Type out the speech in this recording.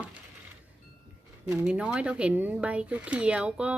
อย่างน้อยๆเราเห็นใบเขียวๆก็